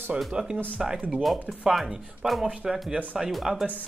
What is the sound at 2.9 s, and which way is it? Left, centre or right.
Speech, right.